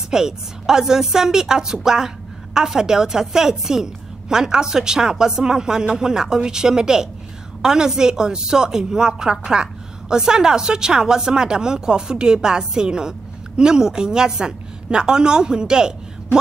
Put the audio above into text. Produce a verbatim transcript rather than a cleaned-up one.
Ɔdze nsɛm bi ato gua afa Delta thirteen hɔn asotwe a wɔdze ma hɔn no ho, na ɔrekyerɛ mu dɛ ɔno dze ɔnsɔ enyiwa korakora, osiandɛ asotwe a wɔdze ma dɛm nkorɔfo du ebaasa yi no ne mu nyɛ dzen, na ɔno ohun dɛ.